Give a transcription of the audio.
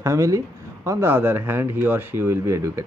Family. On the other hand, he or she will be educated.